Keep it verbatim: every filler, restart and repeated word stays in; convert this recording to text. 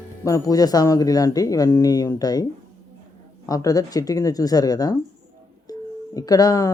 మన పూజా సామాగ్రి లాంటి ఇవన్నీ ఉంటాయి. ఆఫ్టర్ that చెట్టు కింద చూశారు కదా, ఇక్కడ.